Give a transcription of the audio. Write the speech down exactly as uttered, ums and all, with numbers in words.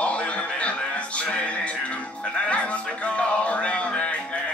In the middle and split in two, and that's what they call ring dang.